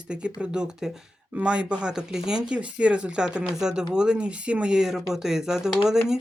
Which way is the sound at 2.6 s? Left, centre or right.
Right.